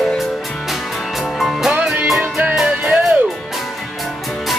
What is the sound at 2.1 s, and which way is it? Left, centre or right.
Music, centre.